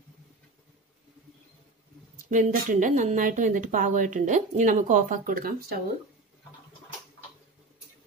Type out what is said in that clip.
വെന്തിട്ടുണ്ട്, നന്നായിട്ട് വെന്തിട്ട് പാകമായിട്ടുണ്ട്. ഇനി നമുക്ക് ഓഫാക്കി കൊടുക്കാം സ്റ്റൗ.